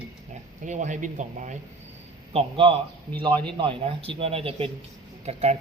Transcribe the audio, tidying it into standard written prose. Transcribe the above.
นะเขาเรียกว่าไฮบินกล่องไม้ กล่องก็มีรอยนิดหน่อยนะ คิดว่าน่าจะเป็นจากการ